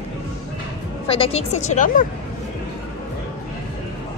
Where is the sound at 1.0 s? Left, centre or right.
Centre.